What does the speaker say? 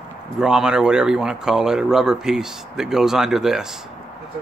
Grommet or whatever you want to call it, a rubber piece that goes under this.